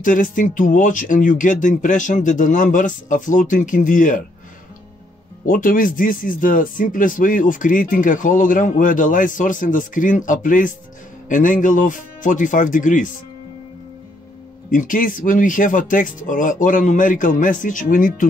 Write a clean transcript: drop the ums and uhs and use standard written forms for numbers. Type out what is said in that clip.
Interesting to watch, and you get the impression that the numbers are floating in the air. AutoWiz, this is the simplest way of creating a hologram where the light source and the screen are placed an angle of 45 degrees. In case when we have a text or a numerical message, we need to